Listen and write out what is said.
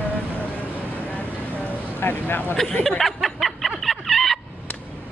I do not want to drink right now.